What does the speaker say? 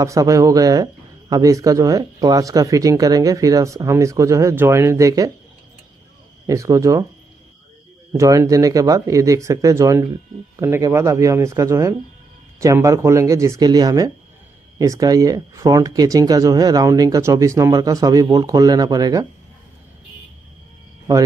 साफ सफाई हो गया है। अभी इसका जो है क्लाच का फिटिंग करेंगे, फिर हम इसको जो है जॉइंट देके, इसको जो जॉइंट देने के बाद ये देख सकते हैं, जॉइंट करने के बाद अभी हम इसका जो है चैम्बर खोलेंगे, जिसके लिए हमें इसका ये फ्रंट केचिंग का जो है राउंडिंग का 24 नंबर का सभी बोल्ट खोल लेना पड़ेगा। और।